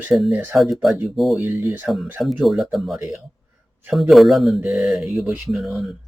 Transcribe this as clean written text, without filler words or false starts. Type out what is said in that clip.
셋, 넷, 4주 빠지고 1, 2, 3, 3주 올랐단 말이에요. 3주 올랐는데 이게 보시면은.